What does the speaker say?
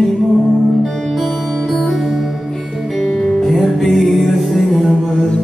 Anymore. Can't be the thing I was.